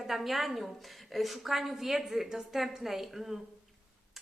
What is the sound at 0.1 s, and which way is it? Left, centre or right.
A woman's voice, centre.